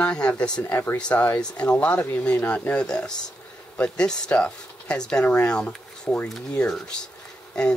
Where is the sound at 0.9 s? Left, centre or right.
Centre.